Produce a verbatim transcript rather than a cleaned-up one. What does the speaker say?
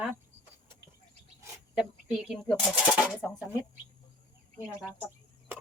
จะปีกินเกือบหมดเหลือสองสามเม็ด นี่นะคะกับ